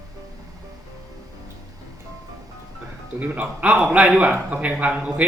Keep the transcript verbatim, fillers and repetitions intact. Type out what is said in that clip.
ตรงนี้มันออก อ้าวออกได้นี่หว่ากำแพงพัง โอเค